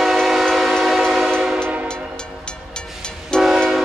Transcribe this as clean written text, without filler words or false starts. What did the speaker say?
(no speech)